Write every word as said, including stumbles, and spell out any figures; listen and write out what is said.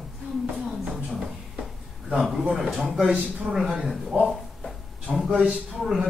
삼천 원. 삼천 원. 그 다음 물건을 정가의 십 퍼센트를 할인했대. 어? 정가의 십 퍼센트를